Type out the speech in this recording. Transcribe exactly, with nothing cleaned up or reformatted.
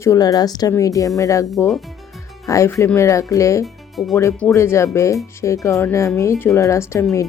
চুলার আঁচটা মিডিয়ামে রাখবো, হাই ফ্লেমে রাখলে উপরে পুড়ে যাবে, সেই কারণে আমি চুলার আঁচটা মিডিয়াম।